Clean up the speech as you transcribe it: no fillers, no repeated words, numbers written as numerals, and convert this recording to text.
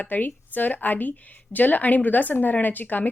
पातळी, चर आदी जल आणि मृदा संधारणाची कामे.